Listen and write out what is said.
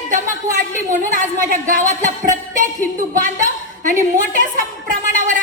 दमक वाढली म्हणून आज माझ्या गावातला प्रत्येक हिंदू बांधव आणि मोठ्या प्रमाणावर.